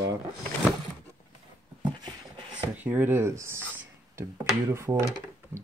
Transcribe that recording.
Box. So here it is, the beautiful.